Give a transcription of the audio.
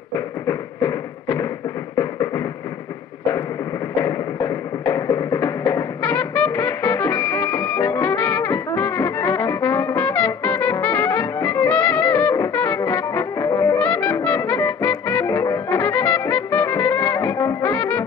(no speech)